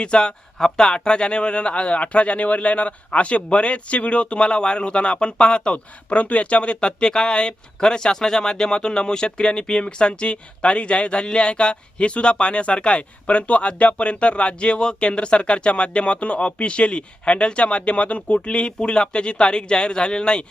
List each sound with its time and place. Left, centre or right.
0.0 s speech: left